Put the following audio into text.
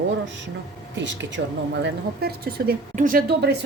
Борошно, трішки чорного маленого перцю сюди. Дуже добре.